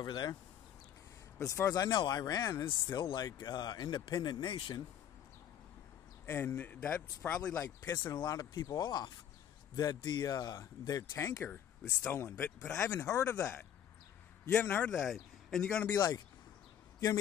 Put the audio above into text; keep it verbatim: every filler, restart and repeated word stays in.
Over there. But as far as I know, Iran is still like uh, independent nation. And that's probably like pissing a lot of people off that the uh, their tanker was stolen. But but I haven't heard of that. You haven't heard of that. And you're gonna be like, you're gonna be